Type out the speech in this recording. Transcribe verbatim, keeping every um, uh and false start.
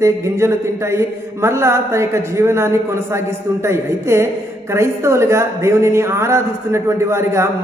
గింజలు తింటాయి, మరలా తన యొక్క జీవనాన్ని కొనసాగిస్తుంటాయి. అయితే క్రైస్తవులుగా దేవునిని ఆరాధిస్తున్నటువంటి వారిగా.